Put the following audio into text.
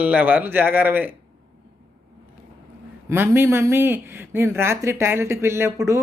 తెల్లవార్లు జాగారమే. Mummy mummy, నేను రాత్రి టాయిలెట్కి వెళ్ళినప్పుడు.